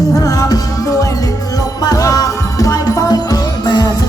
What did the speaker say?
หากด้วยลิ้นลงมา ไฟไฟแม่